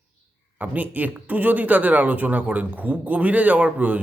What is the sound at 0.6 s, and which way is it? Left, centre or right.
A man's voice, right.